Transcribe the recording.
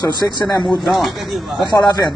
Eu sei que você não é mudo, não. Vou falar a verdade.